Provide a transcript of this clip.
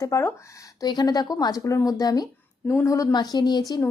পারো। তো এখানে দেখো মাছগুলোর মধ্যে আমি নুন হলুদ মাখিয়ে নিয়েছি। নুন।